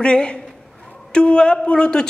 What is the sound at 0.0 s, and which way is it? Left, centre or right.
A woman's voice, centre.